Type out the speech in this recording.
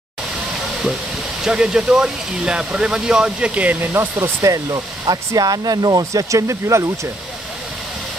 Ciao viaggiatori, il problema di oggi è che nel nostro ostello a Xi'an non si accende più la luce.